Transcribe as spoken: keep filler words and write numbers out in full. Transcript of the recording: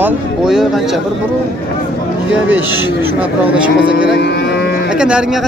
Bo'yi qancha? Bir bir yigirma besh shuni atrofida chiqib qolsa kerak. Aka, naringa.